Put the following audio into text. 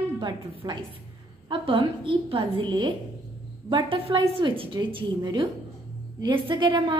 Butterflies. അപ്പം ഈ puzzle butterflies വെച്ചിട്ട് ചെയ്യുന്നൊരു രസകരമായ.